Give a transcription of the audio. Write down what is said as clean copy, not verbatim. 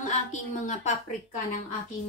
Ang aking mga paprika ng aking